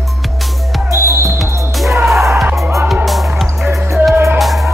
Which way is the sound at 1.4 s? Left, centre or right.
Centre.